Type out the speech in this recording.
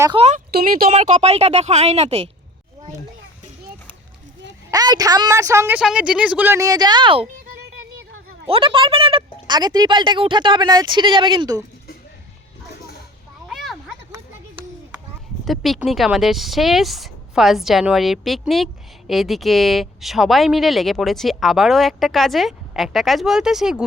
দেখো তুমি তোমার কপালটা দেখো আয়নাতে। এই ঠাম্মার সঙ্গে সঙ্গে জিনিসগুলো নিয়ে যাও। ওটা পারবে না, ওটা আগে ত্রিপালটাকে উঠাতে হবে, না ছিঁড়ে যাবে কিন্তু। তো পিকনিক আমাদের শেষ, 1 জানুয়ারির পিকনিক। এদিকে সবাই মিলে লেগে পড়েছি আবারও একটা কাজে। একটা কাজ বলতে সেই।